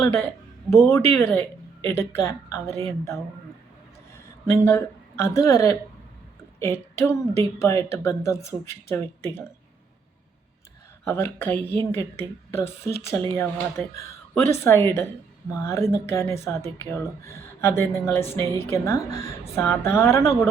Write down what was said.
നിങ്ങളുടെ ബോഡി വരെ എടുക്കാൻ അവരെ ഉണ്ടാവുള്ളൂ. നിങ്ങൾ അതുവരെ ഏറ്റവും ഡീപ്പായിട്ട് ബന്ധം സൂക്ഷിച്ച വ്യക്തികൾ, അവർ കയ്യും കെട്ടി ഡ്രസ്സിൽ ചളിയാവാതെ ഒരു സൈഡ് മാറി നിൽക്കാനേ സാധിക്കുകയുള്ളൂ. അതേ നിങ്ങളെ സ്നേഹിക്കുന്ന സാധാരണ.